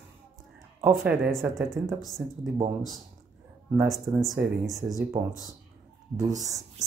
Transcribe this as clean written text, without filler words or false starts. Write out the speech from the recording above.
Oferece até 30% de bônus nas transferências de pontos dos